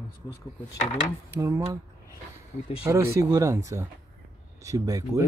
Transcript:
Am scos căpăcelul. Normal. Uite și are o siguranță. Și becul.